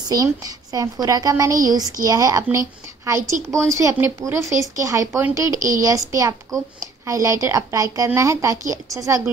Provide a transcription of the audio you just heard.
Same Sephora का मैंने use किया है। अपने high cheek bones पे, अपने पूरे फेस के high pointed areas पे आपको हाइलाइटर अप्लाई करना है ताकि अच्छा सा।